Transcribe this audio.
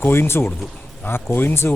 Coins കൊടുത്തു. ആ coins.